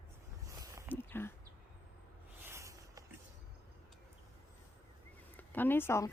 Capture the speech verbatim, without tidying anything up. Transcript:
นี่ค่ะ ตอนนี้สอง